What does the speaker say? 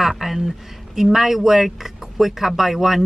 And it might work quicker by 1